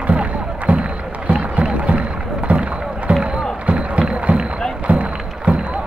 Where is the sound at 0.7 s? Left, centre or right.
Right.